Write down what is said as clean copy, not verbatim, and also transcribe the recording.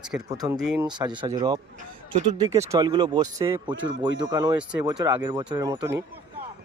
আজকের প্রথম দিন, সাজো সাজো রব। চতুর্দিকে স্টলগুলো বসছে, প্রচুর বই দোকানও এসছে এবছর, আগের বছরের মতনই।